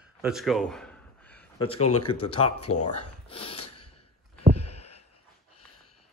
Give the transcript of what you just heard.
Let's go look at the top floor.